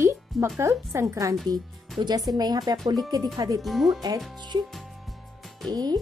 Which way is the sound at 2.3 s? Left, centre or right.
Right.